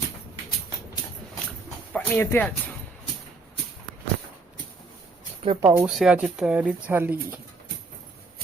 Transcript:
पाणी येते आज. आपले पाऊस याची तयारी झाली.